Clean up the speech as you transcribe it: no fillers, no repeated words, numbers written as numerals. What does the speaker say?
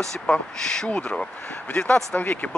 Осипа Щудрого. В XIX веке был